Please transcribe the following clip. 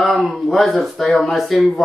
Там лазер стоял на 7 Вт.